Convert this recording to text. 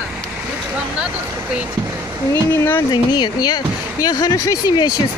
Вам надо успокоительное? Мне не надо, нет. Я хорошо себя чувствую.